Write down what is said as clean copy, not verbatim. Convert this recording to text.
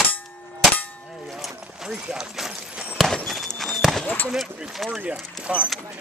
There you go. Free shotgun. Open it before you cock.